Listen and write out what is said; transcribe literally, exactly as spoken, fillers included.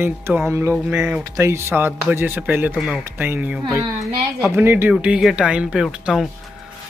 तो हम लोग, मैं उठता ही सात बजे से पहले तो मैं उठता ही नहीं हूँ भाई। हाँ, मैं अपनी ड्यूटी के टाइम पे उठता हूँ।